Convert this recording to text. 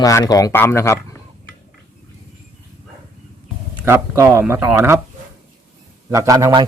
งานของปั๊มนะครับ ครับก็มาต่อนะครับ หลักการทำงาน